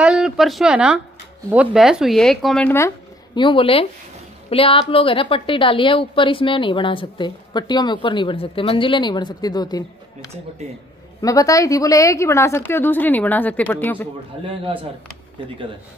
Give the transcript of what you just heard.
कल परसों है ना बहुत बहस हुई है एक कमेंट में, यूं बोले आप लोग है ना पट्टी डाली है ऊपर, इसमें नहीं बना सकते, पट्टियों में ऊपर नहीं बन सकते, मंजिलें नहीं बन सकती 2-3। नीचे पट्टी है। मैं बताई थी, बोले एक ही बना सकते हो, दूसरी नहीं बना सकते पट्टियों पे। इसको बैठा लेगा सर, क्या दिक्कत है?